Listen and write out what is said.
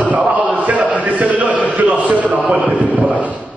Trabajo del cielo, dice Señor, yo no acepto la muerte espiritual aquí.